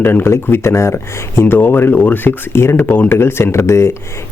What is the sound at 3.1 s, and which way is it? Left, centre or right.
Speech, left.